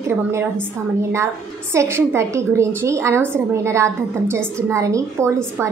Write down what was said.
కార్యక్రమం నిర్వహిస్తామని అన్నారు. సెక్షన్ 30 గురించి అనవసరమైన రాద్ధాంతం చేస్తున్నారని పోలీస్.